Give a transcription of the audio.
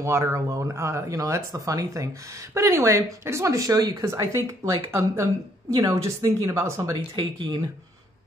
Water alone. You know, that's the funny thing. But anyway, I just wanted to show you because I think like, you know, just thinking about somebody taking